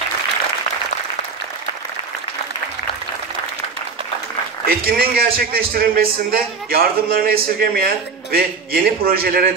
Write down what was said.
Etkinliğin gerçekleştirilmesinde yardımlarını esirgemeyen ve yeni projelere